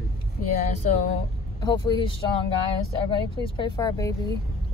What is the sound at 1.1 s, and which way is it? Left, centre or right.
Speech, centre.